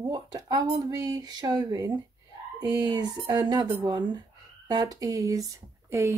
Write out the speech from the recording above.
What I will be showing is another one that is a